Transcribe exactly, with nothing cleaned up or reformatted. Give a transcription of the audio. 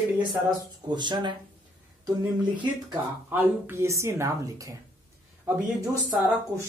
ये सारा क्वेश्चन है, तो निम्नलिखित का आईयूपीएसी नाम लिखें। अब ये जो सारा क्वेश्चन।